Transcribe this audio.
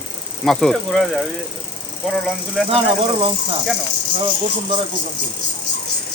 মাসুদ। ঘোরা যায় ওই বড় লঞ্চগুলো। না না, বড় লঞ্চ না। কেন? বসুন্ধরায় প্রোগ্রাম করবো।